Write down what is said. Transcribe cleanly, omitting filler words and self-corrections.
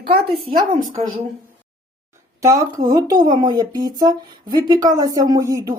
Випікатись, я вам скажу. Так, готова моя піца. Випікалася в моїй духовці.